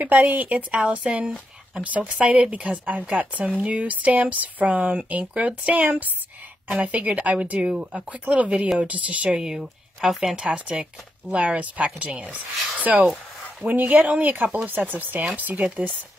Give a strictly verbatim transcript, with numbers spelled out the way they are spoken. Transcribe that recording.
Everybody, it's Allison. I'm so excited because I've got some new stamps from Ink Road Stamps, and I figured I would do a quick little video just to show you how fantastic Lara's packaging is. So when you get only a couple of sets of stamps, you get this